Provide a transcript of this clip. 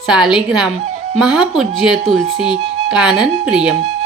Shaligram મહાપૂજ્ય Tulsi Kanan Priyam.